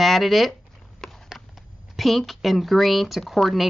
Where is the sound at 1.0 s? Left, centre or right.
Centre.